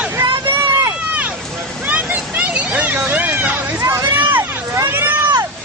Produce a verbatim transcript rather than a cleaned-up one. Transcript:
Grab it! There you go, there you go. He's got it. Grab it up! Grab it up!